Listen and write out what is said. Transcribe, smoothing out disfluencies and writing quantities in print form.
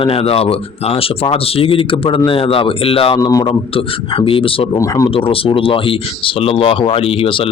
നേതാവ്, ആ ശഫാഅത്ത് സ്വീകരിക്കപ്പെടുന്ന നേതാവ് എല്ലാം നമ്മുടെ മുത്ത് ഹബീബ് മുഹമ്മദ് റസൂലുള്ളാഹി സ്വല്ലല്ലാഹു അലൈഹി വസല്ലം.